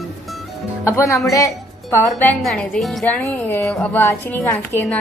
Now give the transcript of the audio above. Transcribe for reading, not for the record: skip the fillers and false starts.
അപ്പോൾ നമ്മുടെ power bank ആണ് ഇത്. ഇതാണ് വാച്ചിന് കണക്ട് ചെയ്യുന്ന.